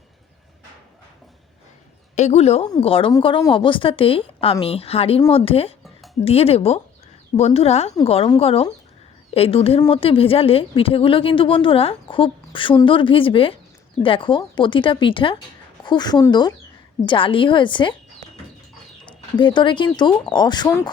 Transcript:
এগুলো গরম গরম অবস্থাতেই আমি হাঁড়ির মধ্যে দিয়ে দেব। বন্ধুরা, গরম গরম এই দুধের মধ্যে ভেজালে পিঠেগুলো কিন্তু বন্ধুরা খুব সুন্দর ভিজবে। দেখো, প্রতিটা পিঠা খুব সুন্দর জালি হয়েছে, ভেতরে কিন্তু অসংখ্য।